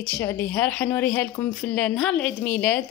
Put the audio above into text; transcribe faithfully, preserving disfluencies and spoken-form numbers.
عليها، راح نوريها لكم في نهار العيد ميلاد.